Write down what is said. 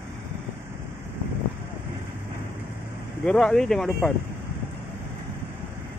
Gerak ni tengok depan.